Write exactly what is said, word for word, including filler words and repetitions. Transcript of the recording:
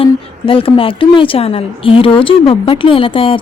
Welcome back to my channel. ఈరోజు బొబ్బట్లు ఎలా తయారు